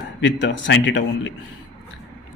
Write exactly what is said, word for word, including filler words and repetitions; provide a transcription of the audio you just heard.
with uh, sin theta only.